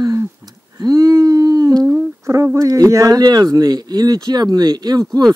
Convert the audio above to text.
Пробую и я. Полезный, и лечебный, и вкусный.